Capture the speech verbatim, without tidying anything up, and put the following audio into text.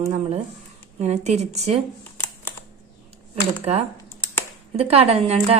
നമ്മൾ ഇങ്ങനെ തിരിച്ച് എടുക്കുക. ഇത് കടൽ ഞണ്ടാണ്.